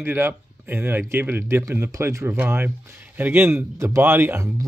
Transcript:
It up, and then I gave it a dip in the Pledge Revive. And again, the body, I'm